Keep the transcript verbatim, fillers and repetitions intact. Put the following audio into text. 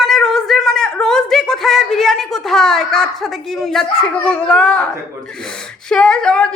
মানে rose day, মানে rose day কোথায় আর বিরিয়ানি কোথায়? কার সাথে কি মিলাচ্ছে গো ভগবান! আচ্ছা, করছি বাবা। শেষ আমার।